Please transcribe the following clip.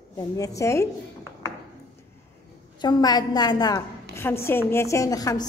200. ثم عندنا هنا 50، 250.